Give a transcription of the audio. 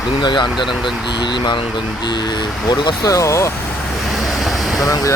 능력이 안 되는 건지 일이 많은 건지 모르겠어요. 저는 그냥.